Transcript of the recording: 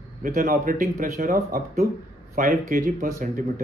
with an operating pressure of up to 5 kg per centimeter.